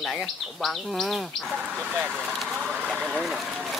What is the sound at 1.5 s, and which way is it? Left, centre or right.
Speech, right.